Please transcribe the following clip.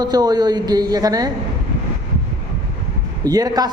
হচ্ছে ওই ওই এখানে ইয়ের কাছ।